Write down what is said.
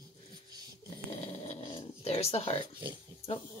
And there's the heart. Oh.